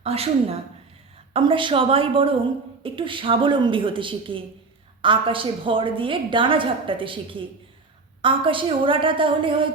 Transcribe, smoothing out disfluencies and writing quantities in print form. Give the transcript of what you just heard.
আসুন না, আমরা সবাই বরং একটু স্বাবলম্বী হতে শিখি, আকাশে ভর দিয়ে ডানা ঝাপটাতে শিখি। আকাশে ওড়াটা তাহলে।